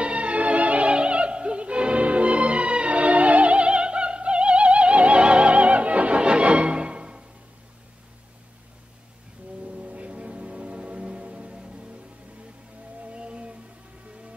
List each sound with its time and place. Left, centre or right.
0.0 s music: right
0.9 s opera: right
9.8 s music: right
13.0 s music: right